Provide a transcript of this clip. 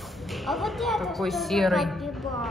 А вот это такой серый.